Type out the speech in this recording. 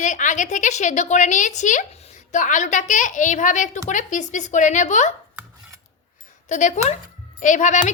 আগে থেকে সেদ্ধ করে নিয়েছি। তো আলুটাকে এইভাবে একটু করে পিস পিস করে নেব। তো দেখুন, এইভাবে আমি।